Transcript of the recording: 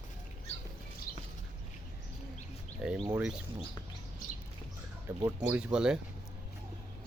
এই মরিচ, বোট মরিচ বলে।